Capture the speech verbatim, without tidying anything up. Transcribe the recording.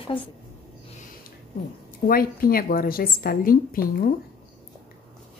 Fazer. Bom, o aipim agora já está limpinho.